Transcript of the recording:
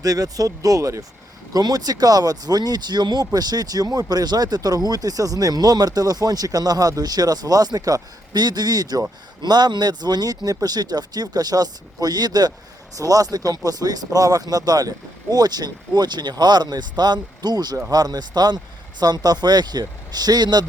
900 доларів. Кому цікаво, дзвоніть йому, пишіть йому і приїжджайте, торгуйтеся з ним. Номер телефончика, нагадую ще раз, власника під відео. Нам не дзвоніть, не пишіть, автівка зараз поїде з власником по своїх справах надалі. Очень-очень гарний стан, дуже гарний стан Санта-Фехи. Ще й на